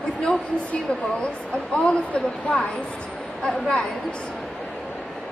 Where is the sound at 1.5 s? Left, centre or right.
Left.